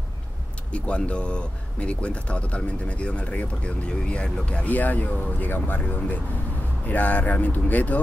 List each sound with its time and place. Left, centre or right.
0.7 s speech: centre